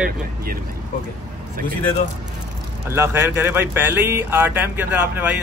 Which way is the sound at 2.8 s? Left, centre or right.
Centre.